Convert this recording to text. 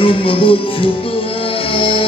Nun me può cchiù bene.